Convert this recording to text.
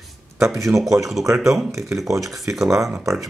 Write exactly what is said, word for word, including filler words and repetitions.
Tá pedindo o código do cartão, que é aquele código que fica lá na parte